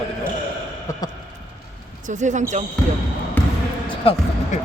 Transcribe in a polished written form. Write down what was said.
저 세상 점프력. 자,